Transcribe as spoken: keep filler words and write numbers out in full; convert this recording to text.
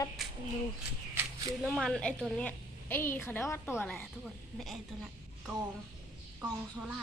ดู ดูน้ำมันไอตัวเนี้ยไอเขาเรียกว่าตัวอะไรอะทุกคนเนี่ยไอตัวเนี้ยกอง กองโซล่า